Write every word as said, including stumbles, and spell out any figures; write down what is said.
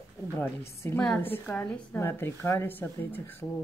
Убрали, Мы исцелилась. Мы отрекались, да. отрекались от этих слов.